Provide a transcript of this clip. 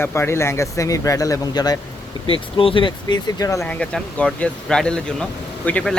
Party lehenga, semi bridal এবং যারা একটু এক্সক্লুসিভ এক্সপেন্সিভ যারা লেহেঙ্গা চান গর্জিয়াস ব্রাইডালের জন্য, ওই টাইপের।